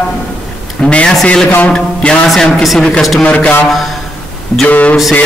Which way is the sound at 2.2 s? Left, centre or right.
Centre.